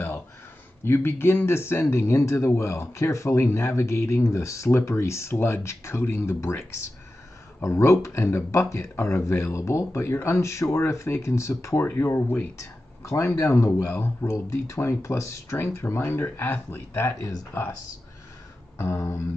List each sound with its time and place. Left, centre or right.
0.8 s speech: left
7.6 s speech: left
12.5 s a sound: left
13.2 s speech: left
18.8 s speech: left